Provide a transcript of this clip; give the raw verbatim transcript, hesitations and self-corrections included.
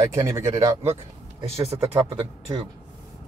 I can't even get it out. Look, it's just at the top of the tube.